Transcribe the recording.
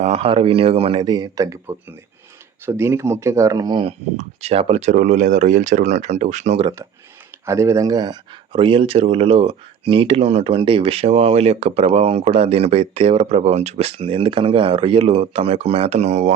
ఆహార వినియోగం అనేది తగ్గిపోతుంది. సో దీనికి ముఖ్య కారణము చేపల చెరువులు లేదా రొయ్యల చెరువులు ఉన్నటువంటి ఉష్ణోగ్రత. అదేవిధంగా రొయ్యల చెరువులలో నీటిలో ఉన్నటువంటి విషవాయువుల యొక్క ప్రభావం కూడా దీనిపై తీవ్ర ప్రభావం చూపిస్తుంది. ఎందుకనగా రొయ్యలు తమ యొక్క మేతను.